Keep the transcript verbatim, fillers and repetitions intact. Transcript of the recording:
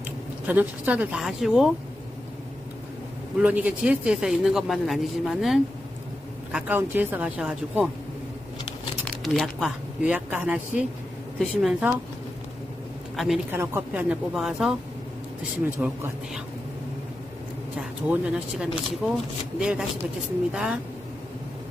저녁 식사를 다 하시고, 물론 이게 지에스에서 있는 것만은 아니지만은 가까운 지에스 가셔가지고 요 약과, 요 약과 하나씩 드시면서 아메리카노 커피 한 잔 뽑아가서 드시면 좋을 것 같아요. 자, 좋은 저녁 시간 되시고 내일 다시 뵙겠습니다.